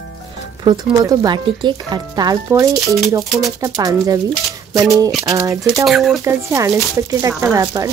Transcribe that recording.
প্রথমত বাটি কেক, আর তারপরে এই রকম একটা পাঞ্জাবি, মানে যেটা ওর কাছে আনএক্সপেক্টেড একটা ব্যাপার।